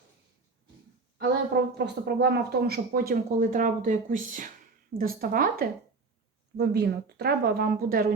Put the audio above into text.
Але просто проблема в тому, що потім, коли треба буде якусь доставати бобіну, то треба вам буде.